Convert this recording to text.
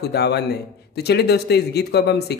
खुदावंद ने। तो चलिए दोस्तों, इस गीत को अब हम।